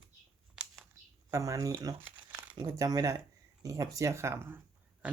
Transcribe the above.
ประมาณนี้เนาะผมก็จำไม่ได้นี่ครับเสียขาม